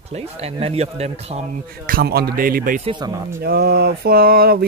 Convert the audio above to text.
Place, and many of them come on the daily basis or not? For we.